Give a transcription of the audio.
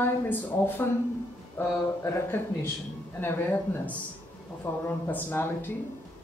Time is often a recognition, an awareness of our own personality.